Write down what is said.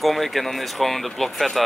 Kom ik en dan is gewoon de blok feta.